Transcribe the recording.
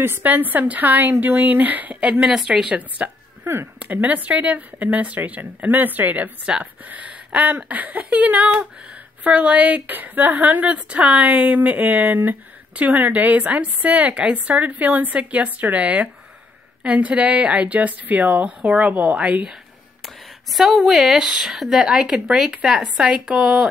Spend some time doing administration stuff. Administrative stuff. You know, for like the 100th time in 200 days, I'm sick. I started feeling sick yesterday, and today I just feel horrible. I so wish that I could break that cycle.